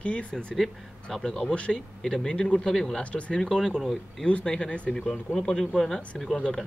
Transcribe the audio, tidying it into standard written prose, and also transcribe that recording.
Case sensitive. তো আপনাকে অবশ্যই এটা মেনটেন করতে হবে এবং লাস্টের সেমিকলনের কোনো ইউজ নাই এখানে, সেমিকলন কোনো প্রয়োজন পড়ে না, সেমিকলন দরকার।